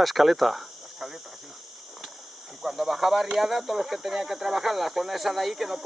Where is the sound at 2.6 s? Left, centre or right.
Centre.